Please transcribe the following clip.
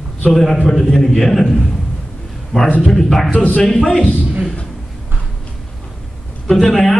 So then I put it in again, and Martha took us back to the same place. But then I